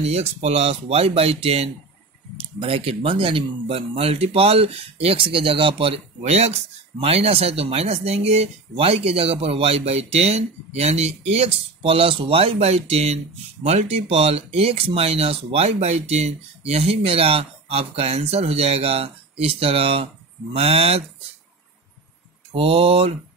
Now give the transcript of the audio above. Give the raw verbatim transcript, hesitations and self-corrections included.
X plus Y by ten bracket बंद, यानी multiple x के जगह पर एक्स, माइनस है तो माइनस देंगे, वाई के जगह पर Y by ten, यानी x plus y by ten multiple x minus y by ten, यही मेरा आपका आंसर हो जाएगा। इस तरह मैथ फोर।